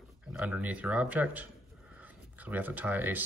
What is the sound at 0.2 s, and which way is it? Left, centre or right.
Speech, centre.